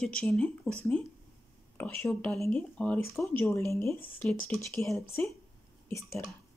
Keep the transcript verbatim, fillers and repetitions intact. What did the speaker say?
जो चेन है उसमें क्रॉशे हुक डालेंगे और इसको जोड़ लेंगे स्लिप स्टिच की हेल्प से इस तरह।